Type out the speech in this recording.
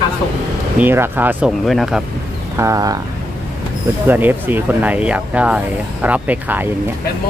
มีราคาส่งด้วยนะครับ ถ้า เพื่อนๆ FC คนไหนอยากได้รับไปขายอย่างเงี้ย